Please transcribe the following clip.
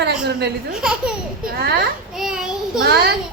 करून राहिली तू? हा? मग?